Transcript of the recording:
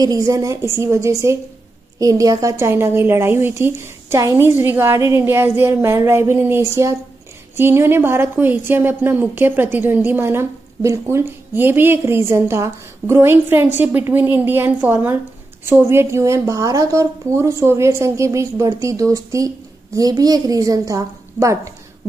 Reason है, इसी वजह से इंडिया का चाइना की लड़ाई हुई थी। Chinese regarded India as their main rival in Asia. चीनियों ने भारत को एशिया में अपना मुख्य प्रतिद्वंदी माना, बिल्कुल ये भी एक रीजन था। Growing friendship between India and former Soviet Union, Bharat और पूर्व सोवियत संघ के बीच बढ़ती दोस्ती, ये भी एक रीजन था। बट